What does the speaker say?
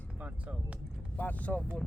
5-6 foot. 5-6 foot.